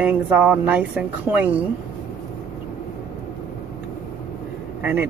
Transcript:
Things all nice and clean. And it